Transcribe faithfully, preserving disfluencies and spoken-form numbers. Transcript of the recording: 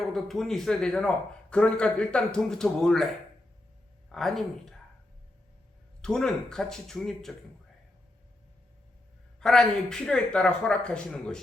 돈이 있어야 되잖아. 그러니까 일단 돈부터 모을래. 아닙니다. 돈은 가치 중립적인 거예요. 하나님이 필요에 따라 허락하시는 것이.